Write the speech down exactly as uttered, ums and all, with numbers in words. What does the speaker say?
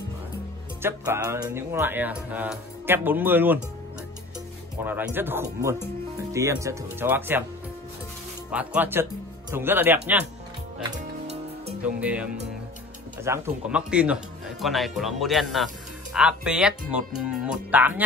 Đấy, chấp cả những loại à, kép bốn mươi luôn. Đấy, con này đánh rất là khủng luôn. Đấy, tí em sẽ thử cho bác xem. Bát quá chất, thùng rất là đẹp nhá. Đây, thùng thì dáng thùng của Martin rồi. Đấy, con này của nó model là a pê ét một một tám nhá.